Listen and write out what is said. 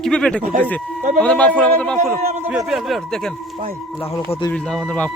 কিভাবে এটা করতেছে? আমাদের মাফ করো, আমাদের মাফ করো। দেখেন, আল্লাহ কত বিল্লাহ, আমাদের মাফ।